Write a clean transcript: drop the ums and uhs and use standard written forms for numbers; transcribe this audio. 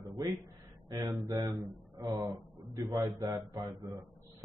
The weight, and then divide that by the